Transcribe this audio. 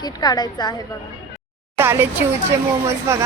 Ticket काढायचं आहे बघा. आले चिऊचे मोमोज बघा.